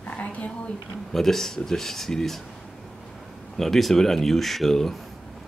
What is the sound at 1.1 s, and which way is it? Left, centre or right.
Speech, centre.